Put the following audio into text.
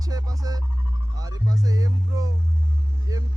পাশে, আর এ পাশে M pro, M.